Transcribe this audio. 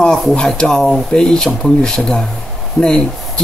Kuv hais rau peb ib tsoom phooj ywg sawv daws, nej.